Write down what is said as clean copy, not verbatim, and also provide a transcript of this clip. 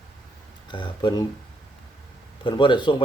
เพิ่นบ่ได้ส่ง